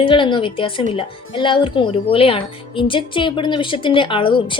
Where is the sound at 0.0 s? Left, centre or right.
Centre.